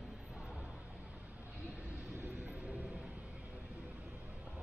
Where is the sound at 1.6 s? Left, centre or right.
Right.